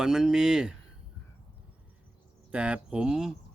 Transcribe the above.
มันมี แต่ผม